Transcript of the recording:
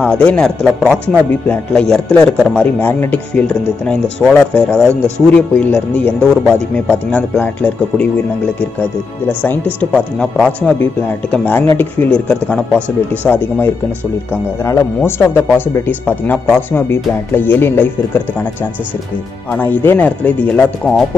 அதே நேரத்தில் Proxima B பிளானட்ல எர்த்தில் இருக்கிற மாதிரி மேக்னெட்டிக் ஃபீல்டு இருந்ததுன்னா இந்த சோலார் ஃபயர், அதாவது இந்த சூரிய புயல்ல இருந்து எந்த ஒரு பாதிப்புமே பார்த்தீங்கன்னா அந்த பிளானட்ல இருக்கக்கூடிய உயிரினங்களுக்கு இருக்காது. இதில் சயின்டிஸ்ட் பார்த்தீங்கன்னா ப்ராக்சிமா பி பிளானட்டுக்கு மேக்னெட்டிக் ஃபீல்டு இருக்கிறதுக்கான பாசிபிலிட்டிஸும் அதிகமாக இருக்குன்னு சொல்லியிருக்காங்க. அதனால most of the possibilities பார்த்தீங்கன்னா ப்ராக்சிமா பி பிளானட்ல ஏலியன் லைஃப் இருக்கிறதுக்கான சான்சஸ் இருக்கு. ஆனால் இதே நேரத்தில் இது எல்லாத்துக்கும்